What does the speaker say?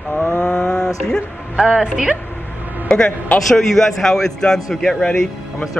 Steven? Steven? Okay, I'll show you guys how it's done, so get ready. I'm going to start.